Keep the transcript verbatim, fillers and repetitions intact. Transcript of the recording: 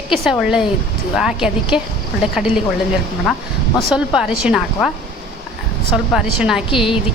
ಚಕ್ಕೆ ಸಹ ಒಳ್ಳೆ ಹಾಕಿ ಅದಕ್ಕೆ ಒಳ್ಳೆ ಕಡಿಲಿಕ್ಕೆ ಒಳ್ಳೆ ನಿರ್ಮಾಣ. ಒಂದು ಸ್ವಲ್ಪ ಅರಿಶಿಣ ಹಾಕುವ. ಸ್ವಲ್ಪ ಅರಿಶಿಣ ಹಾಕಿ ಇದಕ್ಕೆ.